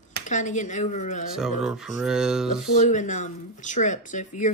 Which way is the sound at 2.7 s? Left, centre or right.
Centre.